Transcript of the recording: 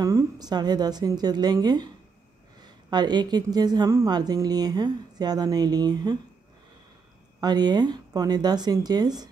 हम 10.5 इंचेस लेंगे और 1 इंचेस हम मार्जिन लिए हैं, ज़्यादा नहीं लिए हैं। और ये 9.75 इंचेस।